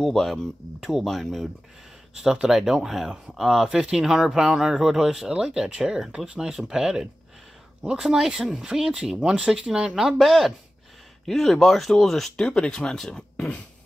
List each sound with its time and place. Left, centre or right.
0.0 s speech: centre
2.5 s speech: centre
11.2 s speech: centre
12.4 s speech: left
12.9 s speech: centre